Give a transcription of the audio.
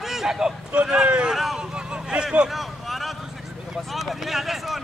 Στον Βίσκο.